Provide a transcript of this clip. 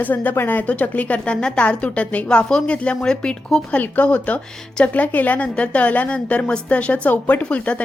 संदपणा येतो, चकली करताना तार तुटत नाही. वाफवून घेतल्यामुळे पीठ खूप हलकं होतं. चकल्या केल्यानंतर तळल्यानंतर मस्त अशा चौपट फुलतात.